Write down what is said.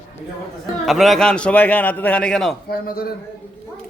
আপনারা খান, সবাই খান, হাতে খান কেন?